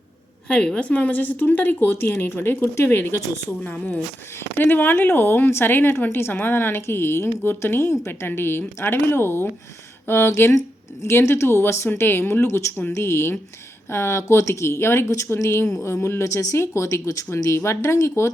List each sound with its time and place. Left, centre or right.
0.4 s a woman's voice: centre; by 3.1 s left
3.6 s a woman's voice: centre; by 18.1 s left